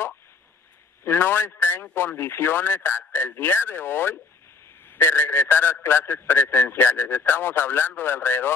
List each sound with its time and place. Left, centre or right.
1.0 s a man's voice: left